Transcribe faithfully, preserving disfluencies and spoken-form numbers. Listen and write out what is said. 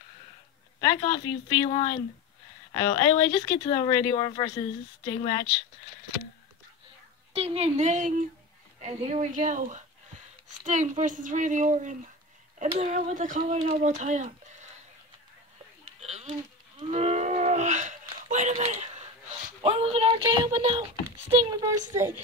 Back off, you feline. I will, anyway, just get to the Randy Orton versus Sting match. Ding, ding, ding. And here we go. Sting versus Randy Orton. And they're with the collar and elbow tie up. Wait a minute. Orton with an R K O, but no. Sting reverses it.